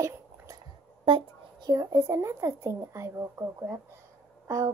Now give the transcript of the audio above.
But here is another thing I will go grab. I'll